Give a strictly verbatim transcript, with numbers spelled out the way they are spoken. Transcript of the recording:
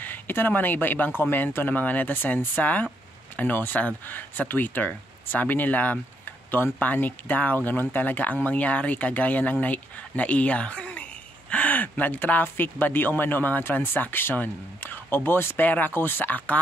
Ito naman ang iba-ibang komento ng mga netizens sa ano sa sa Twitter. Sabi nila, don't panic daw, ganun talaga ang mangyari kagaya ng na, N A I A. Nag-traffic ba di umano mga transaction? Ubos pera ko sa account.